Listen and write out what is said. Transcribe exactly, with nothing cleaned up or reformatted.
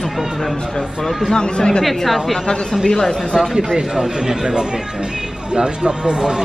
Koliko vremena treba kola? Otkud znam, nisam nikad bila. Pet sati. Ona kaže da sam bila, ja sam se Kakvi pet sati, ne treba pet sati. Zavisi kako ko vozi.